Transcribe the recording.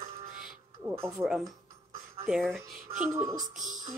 We're over there hanging with those